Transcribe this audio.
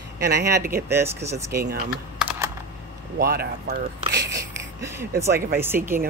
And I had to get this because it's gingham. Whatever. It's like if I see gingham